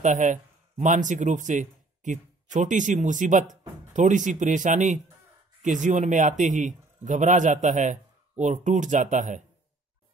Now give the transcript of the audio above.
है मानसिक रूप से कि छोटी सी मुसीबत, थोड़ी सी परेशानी के जीवन में आते ही घबरा जाता है और टूट जाता है।